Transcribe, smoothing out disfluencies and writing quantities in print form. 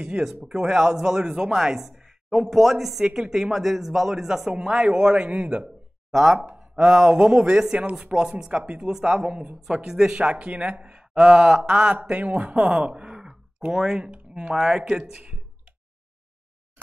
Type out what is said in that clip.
Dias, porque o real desvalorizou mais. Então pode ser que ele tenha uma desvalorização maior ainda, tá? Vamos ver cena dos próximos capítulos, tá? Só quis deixar aqui, né? Tem um Coin Market.